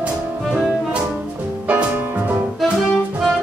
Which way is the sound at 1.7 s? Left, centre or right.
Centre.